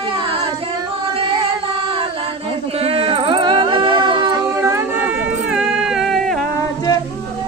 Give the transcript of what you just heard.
आज मोरे लालन के।